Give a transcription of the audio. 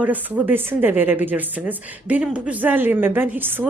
Ara sıvı besin de verebilirsiniz. Benim bu güzelliğime ben hiç sıvı